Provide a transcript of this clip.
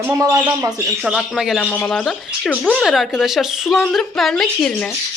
Mamalardan bahsediyorum şu an, aklıma gelen mamalardan. Şimdi bunları arkadaşlar sulandırıp vermek yerine.